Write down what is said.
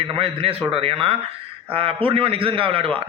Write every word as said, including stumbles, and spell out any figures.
மாதிரி தினேஷ் சொல்கிறார். ஏன்னா ஆஹ் பூர்ணிமா நிக்சனுக்காக விளையாடுவா.